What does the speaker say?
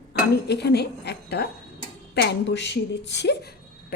আমি এখানে একটা প্যান বসিয়ে দিচ্ছি।